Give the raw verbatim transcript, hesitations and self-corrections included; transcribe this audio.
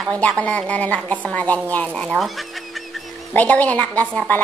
Ako, hindi ako na nananakgas sa mga ganyan, ano. By the way, nanakgas nga pala.